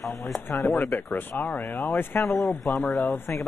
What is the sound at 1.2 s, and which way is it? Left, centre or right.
Speech, left.